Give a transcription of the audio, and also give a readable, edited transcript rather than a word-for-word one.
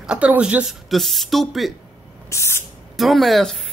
I thought it was just the stupid, dumbass.